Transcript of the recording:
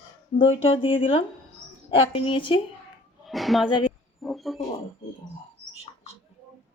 দইটাও দিয়ে দিলাম, এক নিয়েছি মাঝারি। ও তো খুব অল্পই দেবো।